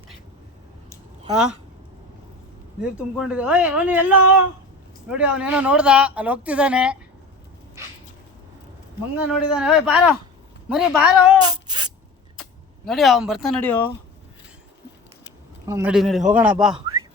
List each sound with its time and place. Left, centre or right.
2.8 s speech: centre
9.1 s speech: centre
11.4 s a sound: centre
12.4 s speech: centre
15.6 s speech: centre